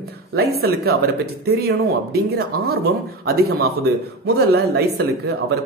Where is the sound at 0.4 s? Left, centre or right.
Right.